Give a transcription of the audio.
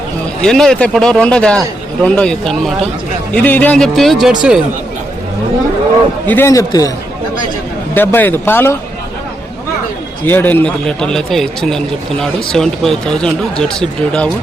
ఎన్నో ఈత ఇప్పుడు? రెండోదా? రెండో ఈత అనమాట. ఇదేం చెప్తే జెర్సీ? ఇదేం చెప్తే? 75. పాలు 7-8 లీటర్లు అయితే ఇచ్చిందని చెప్తున్నాడు. 75,000 జెర్సీ బ్రీడ్ ఆవు.